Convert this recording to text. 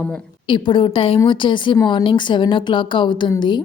ఇప్పుడు టైం వచ్చేసి morning 7 o'clock అవుతుంది.